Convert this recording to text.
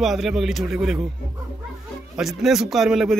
बात रहे पगड़ी छोटे को देखो, और जितने शुभ कार्य में लगभग।